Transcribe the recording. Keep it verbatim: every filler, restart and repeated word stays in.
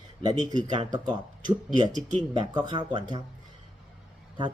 และนี่คือการประกอบชุดเหยื่อ jigging แบบคร่าวๆก่อนครับ ถ้า